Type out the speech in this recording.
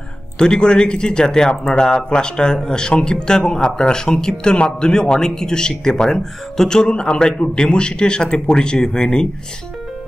তৈরি করে রেখেছি যাতে আপনারা ক্লাসটা সংক্ষিপ্ত এবং আপনারা সংক্ষিপ্তের মাধ্যমে অনেক কিছু শিখতে পারেন। তো চলুন আমরা একটু ডেমো শিটের সাথে পরিচয় হয়ে নেই।